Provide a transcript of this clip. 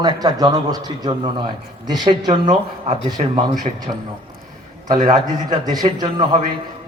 একটা জনগোষ্ঠীর জন্য নয়, দেশের জন্য আর দেশের মানুষের জন্য। তাহলে রাজনীতিটা দেশের জন্য হবে।